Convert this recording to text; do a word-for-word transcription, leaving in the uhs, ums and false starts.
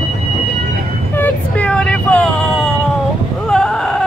It's beautiful. Look.